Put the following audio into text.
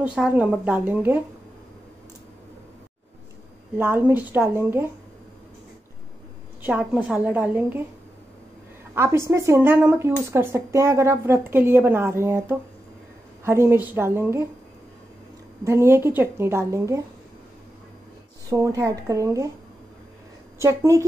अनुसार नमक डालेंगे, लाल मिर्च डालेंगे, चाट मसाला डालेंगे। आप इसमें सेंधा नमक यूज़ कर सकते हैं अगर आप व्रत के लिए बना रहे हैं तो। हरी मिर्च डालेंगे, धनिए की चटनी डालेंगे, सौंठ ऐड करेंगे। चटनी की।